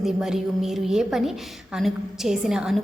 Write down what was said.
మరియు మీరు ఏ పని చేసిన.